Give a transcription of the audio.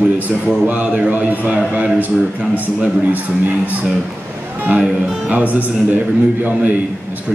With it. So for a while there, all you firefighters were kind of celebrities to me. So I was listening to every move y'all made. It's pretty.